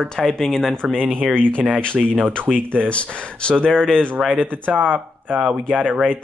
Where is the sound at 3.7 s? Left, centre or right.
Centre.